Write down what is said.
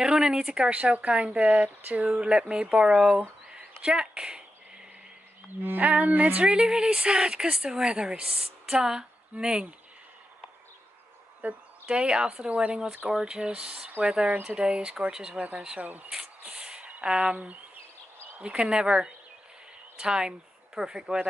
Jeroen and Ieteke are so kind to let me borrow Jack. And it's really, really sad because the weather is stunning. The day after the wedding was gorgeous weather and today is gorgeous weather, so you can never time perfect weather.